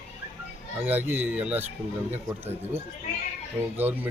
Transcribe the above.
ಹಾಗಾಗಿ ಎಲ್ಲ ಸ್ಕೂಲ್ಗಳಿಗೆ ಕೊಡ್ತಾಯಿದ್ದೀವಿ ಗೌರ್ಮೆಂಟ್.